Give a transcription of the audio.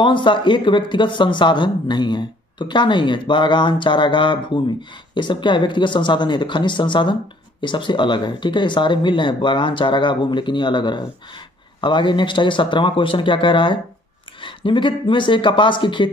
कौन सा एक व्यक्तिगत संसाधन नहीं है? तो क्या नहीं है? बागान, चारागाह, भूमि, ये सब क्या है? व्यक्तिगत संसाधन है। तो खनिज संसाधन ये सबसे अलग है, ठीक है। ये सारे मिल रहे हैं, बागान, चारागाह, भूमि, लेकिन ये अलग अलग है। अब आगे नेक्स्ट आइए, 17वां क्वेश्चन क्या कह रहा है? निम्नलिखित में से कपास की खेती।